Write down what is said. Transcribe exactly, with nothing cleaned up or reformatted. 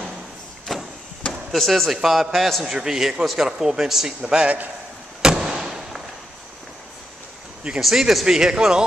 This is a five passenger vehicle. It's got a full bench seat in the back. You can see this vehicle in all